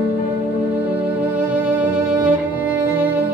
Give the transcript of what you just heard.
(no speech)